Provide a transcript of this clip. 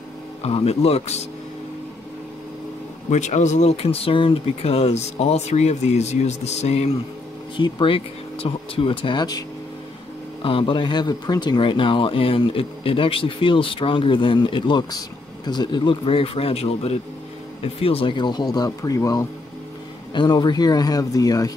It looks, which I was a little concerned because all three of these use the same Heatbreak to attach, but I have it printing right now, and it actually feels stronger than it looks, because it looked very fragile, but it feels like it'll hold up pretty well. And then over here I have the